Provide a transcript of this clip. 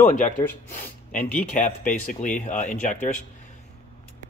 Injectors and decapped basically injectors.